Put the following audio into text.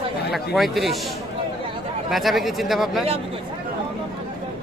1,35,000। বেচা বিক্রি চিন্তা ভাবনা?